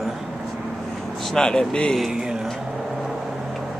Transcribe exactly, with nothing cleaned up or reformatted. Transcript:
It's not that big, you know.